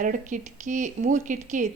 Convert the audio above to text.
ಎರಡು ಕಿಟಕಿ, ಮೂರು ಕಿಟಕಿ.